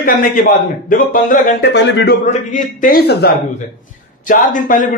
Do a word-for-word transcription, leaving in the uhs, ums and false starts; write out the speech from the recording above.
करने के बाद में देखो पंद्रह घंटे पहले वीडियो अपलोड की गई, तेईस हजार व्यूज है। चार दिन पहले।